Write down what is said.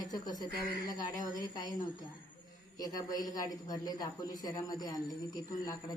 कसं, त्यावेळेला गाड्या वगैरे काही नव्हत्या. एका बैलगाडीत भरले, दापोली शहरामध्ये आणले आणि तिथून लाकडा.